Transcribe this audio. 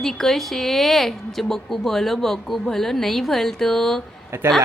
દીકરો છે જો, બકુ ભલો, બકુ ભલો નહીં ભલતો. ચાલ.